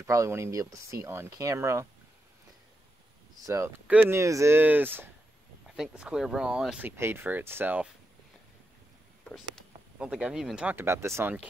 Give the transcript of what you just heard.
You probably won't even be able to see on camera. So, the good news is, I think this clear Bernol honestly paid for itself. Of course, I don't think I've even talked about this on